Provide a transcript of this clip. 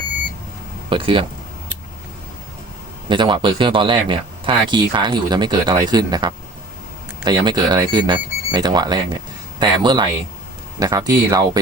เปิดเครื่อง ในจังหวะเปิดเครื่องตอนแรกเนี่ย ถ้าคีย์ค้างอยู่จะไม่เกิดอะไรขึ้นนะครับ แต่ยังไม่เกิดอะไรขึ้นนะ ในจังหวะแรกเนี่ย แต่เมื่อไหร่นะครับ ที่เราไป